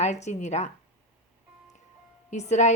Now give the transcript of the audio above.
말지니라. 이스라엘.